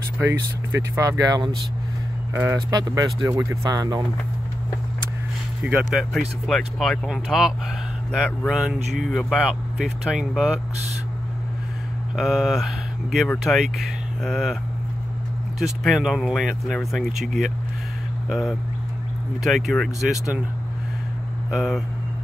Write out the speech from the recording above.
A piece, 55 gallons. It's about the best deal we could find on them. You got that piece of flex pipe on top. That runs you about 15 bucks, give or take. Just depend on the length and everything that you get. You take your existing